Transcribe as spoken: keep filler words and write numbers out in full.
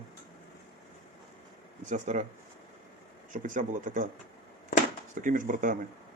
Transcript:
І ця стара. Щоб і ця була така, з такими ж бортами.